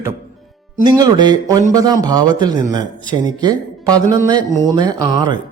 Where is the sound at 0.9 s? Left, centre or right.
Centre.